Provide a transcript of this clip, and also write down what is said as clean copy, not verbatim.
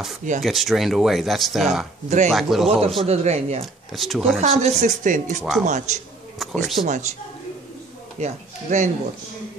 Gets drained away. That's the black little hose. water For the drain, yeah. That's 216. 216 is too much. Of course. It's too much. Yeah, drain water.